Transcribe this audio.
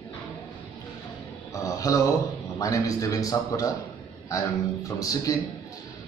Hello, my name is Deven Sapkota. I am from Sikkim.